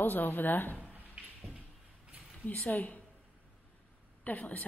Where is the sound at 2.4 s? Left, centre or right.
Left.